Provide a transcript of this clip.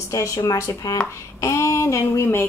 Pistachio marzipan, and then we make